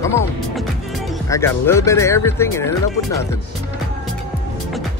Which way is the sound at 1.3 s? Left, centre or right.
Centre.